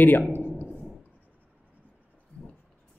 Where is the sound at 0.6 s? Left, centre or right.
Right.